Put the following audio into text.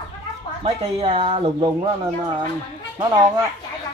Mấy cây lùng lùng đó nên nó non á.